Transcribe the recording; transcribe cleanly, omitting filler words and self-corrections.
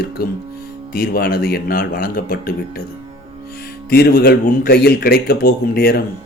தீர்வானது என்னால் வழங்கப்பட்டு விட்டது. தீர்வுகள் உன் கையில் கிடைக்கப் போகும் நேரம்.